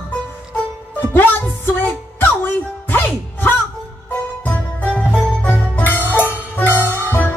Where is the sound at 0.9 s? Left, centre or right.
Left.